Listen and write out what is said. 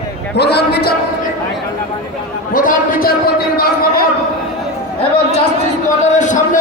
প্রধান বিচারপতির বাসভবন এবং জাস্টিস কোয়ার্টারের সামনে।